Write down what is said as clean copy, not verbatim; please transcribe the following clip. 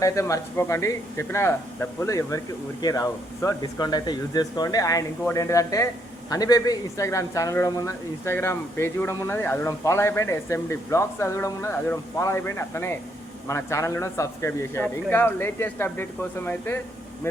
అయితే మర్చిపోకండి. చెప్పినా కదా, డబ్బులు ఎవరికి ఊరికే రావు. సో డిస్కౌంట్ అయితే యూజ్ చేసుకోండి. అండ్ ఇంకొకటి ఏంటంటే honey baby Instagram channel కూడా ఉన్నది, ఇన్స్టాగ్రామ్ పేజ్ కూడా ఉన్నది, అది కూడా ఫాలో అయిపోయింది. SMD blogs అది కూడా ఉన్నది, అది కూడా ఫాలో అయిపోయింది. అట్లనే మన ఛానల్ కూడా సబ్స్క్రైబ్ చేసేయండి. ఇంకా లేటెస్ట్ అప్డేట్ కోసం అయితే.